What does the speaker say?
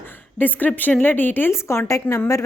டிஸ்கிரிப்ஷனில் details, contact number.